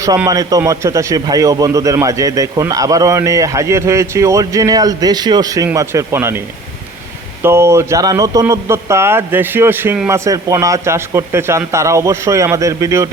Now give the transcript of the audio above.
সম্মানিত মৎস্যচাষী ভাই ও বন্ধুদের মাঝে দেখুন আবারও নিয়ে হাজির হয়েছি অরিজিনাল দেশীয় শিং মাছের পোনা নিয়ে। তো যারা নতুন উদ্যোক্তা দেশীয় শিং মাছের পোনা চাষ করতে চান তারা অবশ্যই আমাদের ভিডিওটি।